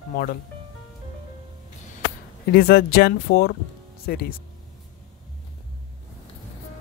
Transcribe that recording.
Model. It is a Gen 4 series.